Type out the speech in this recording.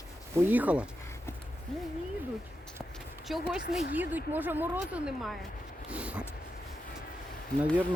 Поїхала? Не їдуть. Чогось не їдуть, може, морозу немає. Навірно.